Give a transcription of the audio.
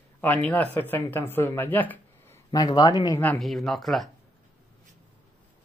Annyi lesz, hogy szerintem fölmegyek. Megvárni, még nem hívnak le.